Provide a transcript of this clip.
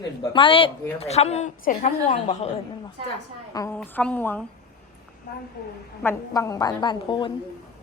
มาเลยคำเส้นคำม่วงบ่เขาเอิ้นแม่นบ่ ใช่ใช่ อ๋อคำม่วง บ้านโพ บ้านบังบ้านโพน